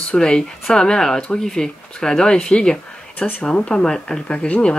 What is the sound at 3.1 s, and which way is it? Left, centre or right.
Speech, left.